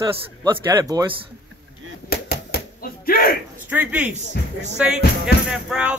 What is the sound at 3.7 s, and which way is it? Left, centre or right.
Speech, centre.